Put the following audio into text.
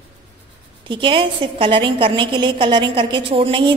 ठीक है, सिर्फ कलरिंग करने के लिए कलरिंग करके छोड़ नहीं।